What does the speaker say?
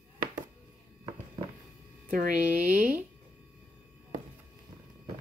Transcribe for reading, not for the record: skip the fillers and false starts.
3.